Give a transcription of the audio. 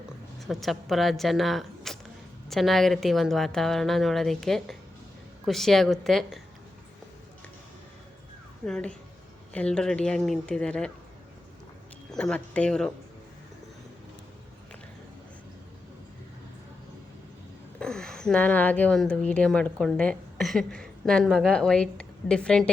So ಚಪ್ಪರ ಜನ ಚೆನ್ನಾಗಿರುತ್ತೆ ಈ ಒಂದು ವಾತಾವರಣ ನೋಡೋದಕ್ಕೆ, ಖುಷಿಯಾಗುತ್ತೆ. ನೋಡಿ, ಎಲ್ಲರೂ ರೆಡಿಯಾಗಿ ನಿಂತಿದ್ದಾರೆ. ನಮ್ಮ ಅತ್ತೆಯವರು. ನಾನು ಹಾಗೆ ಒಂದು ವೀಡಿಯೋ ಮಾಡಿಕೊಂಡೆ. ನನ್ನ ಮಗ ವೈಟ್ ಡಿಫ್ರೆಂಟ್.